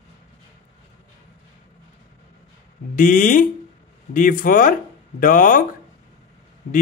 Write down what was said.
D, D for dog.